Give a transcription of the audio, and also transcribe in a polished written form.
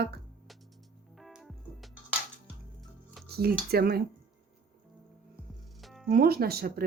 Кільцями. Можна ще.